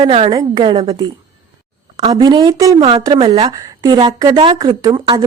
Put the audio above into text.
ആണ് ഗണപതി. അഭിനയത്തിൽ മാത്രമല്ല തിരക്കഥാകൃത്തും.